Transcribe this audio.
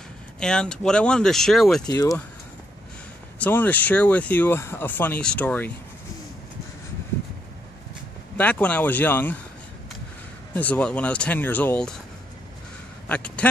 And what I wanted to share with you is I wanted to share with you a funny story. Back when I was young, this is when I was 10 years old, 10